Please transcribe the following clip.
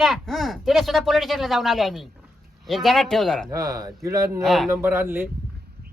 हा. तिथे सुद्धा पोलीस स्टेशनला जाऊन आलो आम्ही. एक जणात ठेव जरा. हा, तिला नंबर आणले.